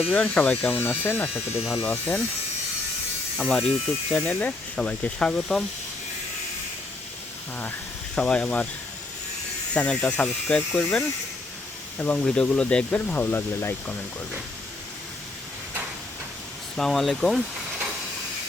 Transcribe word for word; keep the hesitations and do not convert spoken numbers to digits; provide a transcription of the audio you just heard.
Everyone, সবাই কেমন আছেন? আশা করি ভালো আছেন। আমার ইউটিউব চ্যানেলে সবাইকে স্বাগতম। সবাই আমার চ্যানেলটা সাবস্ক্রাইব করবেন এবং ভিডিওগুলো দেখবেন, ভালো লাগলে লাইক কমেন্ট করবেন। আসসালামু আলাইকুম।